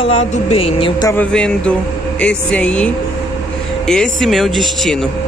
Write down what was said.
Lá do bem, eu tava vendo esse aí, esse meu destino.